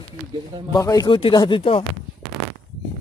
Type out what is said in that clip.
Baka ikutin natin to.